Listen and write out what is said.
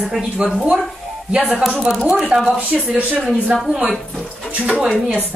Заходить во двор. Я захожу во двор, и там вообще совершенно незнакомое чужое место.